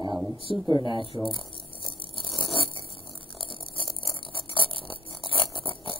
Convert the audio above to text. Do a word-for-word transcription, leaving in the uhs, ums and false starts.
Allen, Supernatural.